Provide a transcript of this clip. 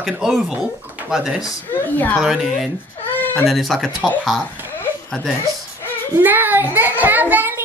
Like an oval, like this. Yeah. Colouring it in, and then it's like a top hat, like this. No, it doesn't have any.